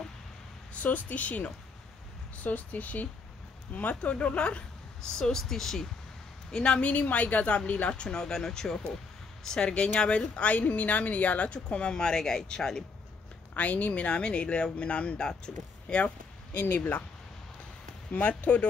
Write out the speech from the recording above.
3000 ነው። 3000፣ $100 3000 እና ምንም አይገዛም ሊላችሁ ነው ወገኖች። ይሆ ሰርገኛ በሉት አይን ምናምን እያላችሁ comment ማድረግ አይቻልም። አይኒ ምናምን የለው ምናምን እንዳትሉ። ያው እንብላ 100።